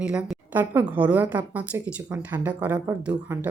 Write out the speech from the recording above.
নিলাম। তারপর ঘরোয়া তাপমাত্রায় কিছুক্ষণ ঠান্ডা করার পর 2 ঘন্টা।